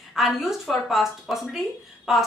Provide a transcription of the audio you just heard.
And used for past possibility, past.